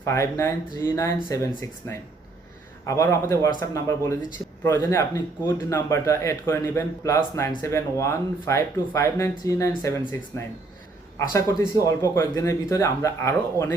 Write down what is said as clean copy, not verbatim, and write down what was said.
5939769। আবারও আমাদের WhatsApp number বলে দিচ্ছি, প্রয়োজনে আপনি কোড নাম্বারটা অ্যাড করে নেবেন, +971525939769। আশা করতেছি অল্প কয়েকদিনের ভিতরে আমরা আরও অনেক।